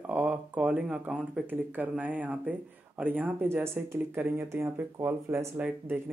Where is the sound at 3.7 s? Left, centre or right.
Right.